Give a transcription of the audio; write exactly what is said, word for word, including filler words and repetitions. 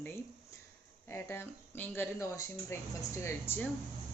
ഏട്ടൻ മീൻകറിയും ദോശയും ബ്രേക്ക്ഫാസ്റ്റ് കഴിച്ച്.